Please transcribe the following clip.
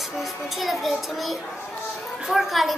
Christmas, my true love gave to me four collie.